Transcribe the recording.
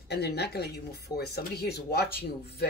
And they're not going to let you move forward. Somebody here is watching you.